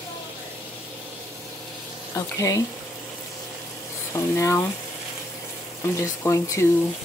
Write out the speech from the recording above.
Okay, so now I'm just going to